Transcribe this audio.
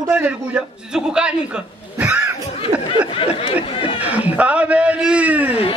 Kutoilet kuja. Zikukanika. Ameni.